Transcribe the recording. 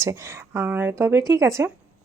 আর তবে ঠিক আছে।